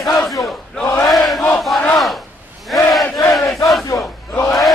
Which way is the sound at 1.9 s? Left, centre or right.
Centre.